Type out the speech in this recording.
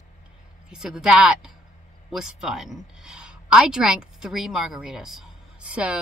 So that was fun. I drank 3 margaritas. So